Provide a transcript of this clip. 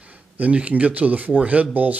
Then you can get to the four head bolts.